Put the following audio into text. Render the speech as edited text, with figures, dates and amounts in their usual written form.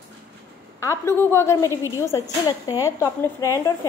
आप लोगों को अगर मेरे वीडियोस अच्छे लगते हैं तो अपने फ्रेंड और